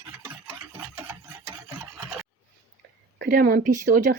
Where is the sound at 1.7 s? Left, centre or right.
Centre.